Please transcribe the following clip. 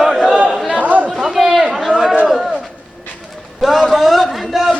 జిందాబాద్.